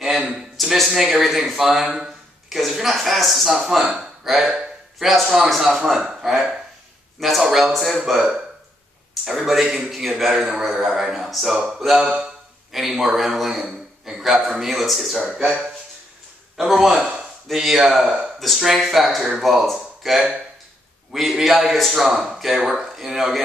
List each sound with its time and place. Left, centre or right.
0.3 s a sound: centre
0.9 s a man's voice: centre
3.8 s a sound: centre
4.9 s a man's voice: centre
17.0 s speech: centre
17.5 s a man's voice: centre